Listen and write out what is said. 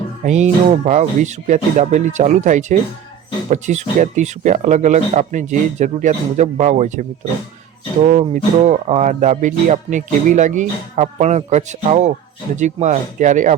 અહીંનો ભાવ 20 રૂપિયાથી દાબેલી ચાલુ થાય છે, 25 રૂપિયા, 30 રૂપિયા, અલગ અલગ આપણે જે જરૂરિયાત મુજબ ભાવ હોય છે મિત્રો. તો મિત્રો, આ દાબેલી આપને કેવી લાગી? આપ પણ કચ્છ આવો નજીકમાં ત્યારે આ.